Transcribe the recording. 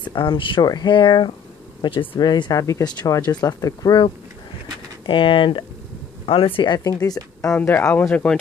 Short hair, which is really sad because Choa just left the group. And honestly, I think these their albums are going